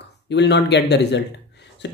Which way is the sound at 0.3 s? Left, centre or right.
Left.